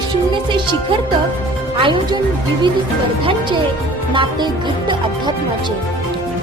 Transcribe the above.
शून्य से शिखर तक आयोजन विविध स्पर्धांचे, नाते घट्ट अध्यात्माचे.